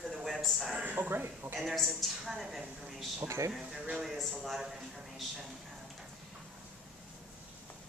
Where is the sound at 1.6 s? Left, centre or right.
Centre.